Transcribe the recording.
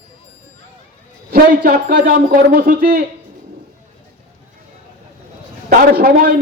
সেই চাক্কা জাম কর্মসূচি তার সময়।